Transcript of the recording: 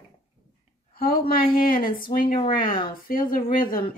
Hold my hand and swing around. Feel the rhythm